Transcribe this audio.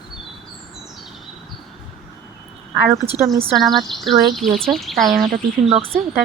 আরও কিছুটা মিশ্রণ আমার রয়ে গিয়েছে, তাই আমি একটা টিফিন বক্সে এটা।